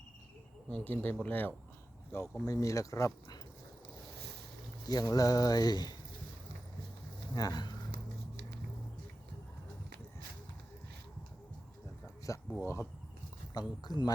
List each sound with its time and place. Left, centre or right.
0.7 s speech: left
2.1 s speech: left
4.9 s speech: left
7.3 s speech: left
12.5 s speech: left
13.5 s speech: left